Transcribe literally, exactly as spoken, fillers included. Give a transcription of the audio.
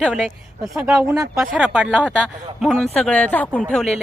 ठेवलंय, पण सगळा उन्हात पसारा पडला होता म्हणून सगळं झाकून ठेवलेलं.